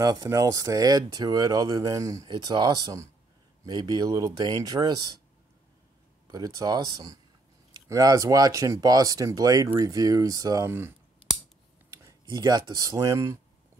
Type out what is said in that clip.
Nothing else to add to it other than it's awesome. Maybe a little dangerous, but it's awesome. When I was watching Boston Blade Reviews, he got the slim.